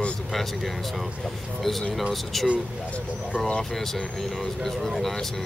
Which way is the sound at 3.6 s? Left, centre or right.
Centre.